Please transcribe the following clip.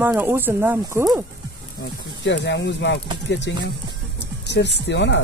Mana o'zi nam-ku. Kurtkasi ham o'zi, mana kurtkachang ham chirsdi yonadi.